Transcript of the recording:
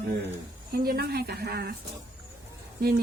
เออ เห็นอยู่น้ำไห้กะหา ครับ นี่